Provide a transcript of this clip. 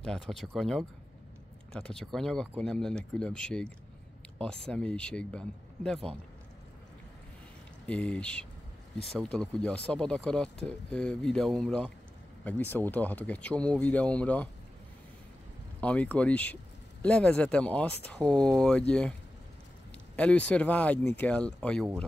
Tehát ha csak anyag, akkor nem lenne különbség a személyiségben, de van. És visszautalok ugye a szabad akarat videómra, meg visszautalhatok egy csomó videómra, amikor is levezetem azt, hogy először vágyni kell a jóra.